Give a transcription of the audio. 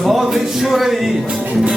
Смотрит шурави.